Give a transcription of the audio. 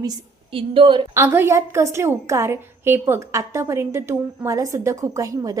Miss Indore. अगं यात कसले उपकार? हे बघ, आत्तापर्यंत तू मला सुद्धा खूप काही मदत.